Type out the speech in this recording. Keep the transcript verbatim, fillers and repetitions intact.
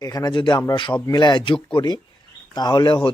এখানে যদি আমরা সব মিলায় যোগ করি তাহলে।